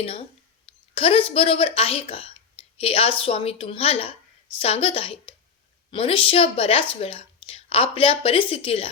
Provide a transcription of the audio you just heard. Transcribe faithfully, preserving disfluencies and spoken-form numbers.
खरंच बरोबर आहे का, हे आज स्वामी तुम्हाला सांगत आहेत. मनुष्य बऱ्याच वेळा आपल्या परिस्थितीला.